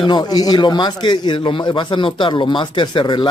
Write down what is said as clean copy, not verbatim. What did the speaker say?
No, y lo más que vas a notar, lo más que se relaja.